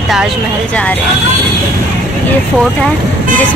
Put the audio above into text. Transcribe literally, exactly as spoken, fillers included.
ताजमहल जा रहे हैं। ये फोर्ट है जिसमें।